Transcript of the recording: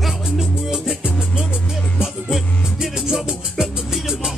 Out in the world, taking a little bit of mother with. Get in trouble, best believe it, mama.